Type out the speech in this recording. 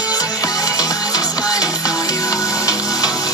I'm smiling for you.